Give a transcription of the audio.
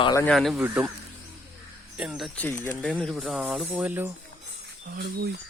ആളെ ഞാൻ വിടും. എന്താ ചെയ്യണ്ടേന്നൊരു വിടും. ആള് പോയല്ലോ, ആള് പോയി.